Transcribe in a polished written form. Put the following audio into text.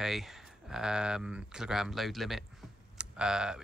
Kilogram load limit.